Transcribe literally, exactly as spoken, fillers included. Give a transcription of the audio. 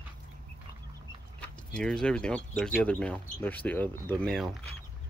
Here's everything. Oh, there's the other male. There's the other, the male.